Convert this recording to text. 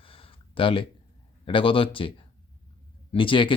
তাহলে এটা কত হচ্ছে? নিচে একে।